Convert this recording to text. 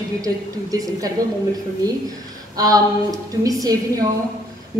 Contributed to this incredible moment for me. To Miss Sevinuo,